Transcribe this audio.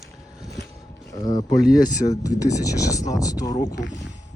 Полісся 2016 року.